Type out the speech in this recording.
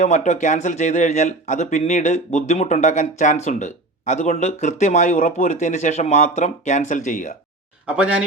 മറ്റോ ക്യാൻസൽ ചെയ്തു കഴിഞ്ഞാൽ അത് പിന്നീട് ബുദ്ധിമുട്ടുണ്ടാക്കാൻ ചാൻസ് ഉണ്ട്. അതുകൊണ്ട് കൃത്യമായി ഉറപ്പുവരുത്തിയതിന് ശേഷം മാത്രം ക്യാൻസൽ ചെയ്യുക. അപ്പോൾ ഞാൻ.